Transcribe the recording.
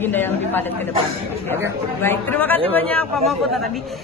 Agenda yang lebih padat ke depan. Oke. Baik, terima kasih banyak Pak Mahfud. Nah, tadi.